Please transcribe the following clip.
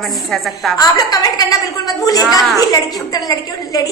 मैं नहीं सह सकता। आप लोग कमेंट करना बिल्कुल मत भूलिएगा कि लड़कियों।